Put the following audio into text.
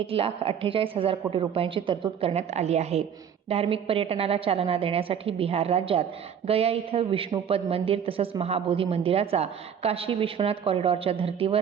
1,48,000 कोटी रुपयांची तरतूद करण्यात आली आहे. धार्मिक पर्यटनाला चालना देण्यासाठी बिहार राज्यात गया इथं विष्णुपद मंदिर तसंच महाबोधी मंदिराचा काशी विश्वनाथ कॉरिडॉरच्या धर्तीवर.